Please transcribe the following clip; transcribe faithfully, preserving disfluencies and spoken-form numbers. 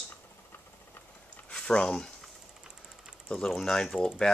From the little nine volt battery.